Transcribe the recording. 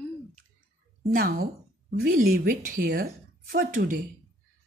Now we leave it here for today.